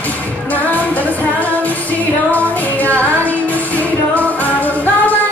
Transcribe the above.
난 다른 사람은 싫어. 네가 아니면 싫어. I don't know.